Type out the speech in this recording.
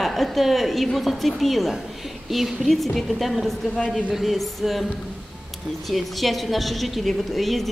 Это его зацепило. И, в принципе, когда мы разговаривали с частью наших жителей, вот ездили.